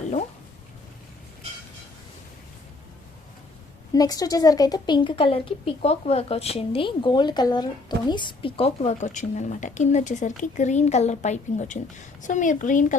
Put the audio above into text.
Next వచ్చేసరికి అయితే pink కలర్కి పికాక్ వర్క్ వచ్చింది. గోల్డ్ కలర్తోని పికాక్ వర్క్ వచ్చింది అనమాట. కింద వచ్చేసరికి green colour piping వచ్చింది. సో మీరు గ్రీన్ కలర్.